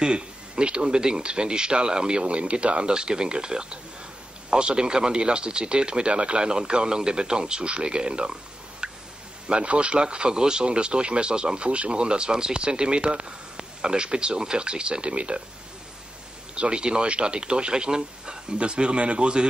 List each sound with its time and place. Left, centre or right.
0.0 s speech: right
2.2 s speech: right
8.8 s a sound: right
9.5 s speech: right
10.0 s speech: right
16.5 s speech: right